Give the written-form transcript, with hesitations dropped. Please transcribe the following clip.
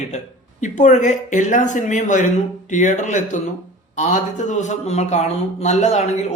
ഇപ്പോഴൊക്കെ എല്ലാ സിനിമയും വരുന്നു, തിയേറ്ററിൽ എത്തുന്നു, ആദ്യത്തെ ദിവസം നമ്മൾ കാണുന്നു, നല്ലതാണെങ്കിൽ.